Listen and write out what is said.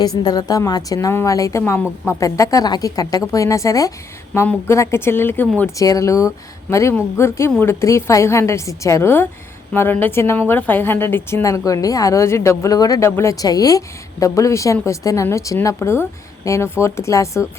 చేసిన తర్వాత మా చిన్నమ్మ వాళ్ళైతే మా పెద్దక్క రాఖీ కట్టకపోయినా సరే మా ముగ్గురు అక్క చెల్లెలకి 3 చీరలు, మరి ముగ్గురికి 3 3 500 ఇచ్చారు. మా రెండో చిన్నమ్మ కూడా 500 ఇచ్చింది అనుకోండి. ఆ రోజు డబ్బులు కూడా డబ్బులు వచ్చాయి. డబ్బుల విషయానికి వస్తే నన్ను చిన్నప్పుడు నేను 4th class